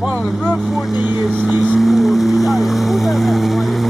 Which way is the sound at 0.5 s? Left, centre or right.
Centre.